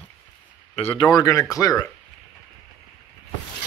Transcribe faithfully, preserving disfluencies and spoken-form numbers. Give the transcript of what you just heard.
Is the door gonna clear it?